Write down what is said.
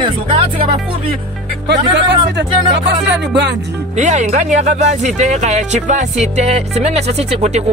Kayatsika pafupi. Kodi capacity ni bwanji? Iya, ingani ya capacity kaya chipasite zimenezo sitsikuti.